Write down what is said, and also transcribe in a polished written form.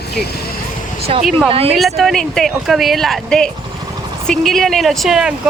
ఈ మమ్మీలతో ఇంతే. ఒకవేళ అదే సింగిల్గా నేను వచ్చిన అనుకో.